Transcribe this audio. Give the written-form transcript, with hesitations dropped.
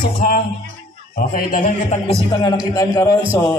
Ha. Okay, daghan kitang bisita nga nakitaan karon. So,